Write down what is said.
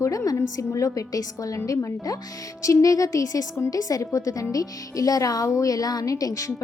కూడా మనం సిమ్లో పెట్టేసుకోవాలండి. మంట చిన్నగా తీసేసుకుంటే సరిపోతుందండి. ఇలా రావు ఎలా అని టెన్షన్.